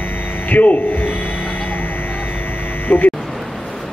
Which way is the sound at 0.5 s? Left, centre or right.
Left.